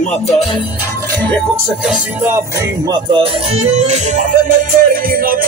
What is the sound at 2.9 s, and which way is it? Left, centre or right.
Music, centre.